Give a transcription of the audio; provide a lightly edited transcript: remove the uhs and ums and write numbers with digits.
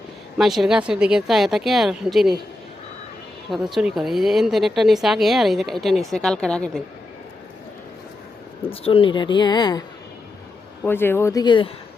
মানুষের গাছের দিকে চায় থাকে আর জিনিস কত চুরি করে। এই যে এনতেন একটা নিচে আগে, আর এই এটা নিচে কালকের আগের দিন চুন্নিটা নিয়ে ওই যে ওদিকে।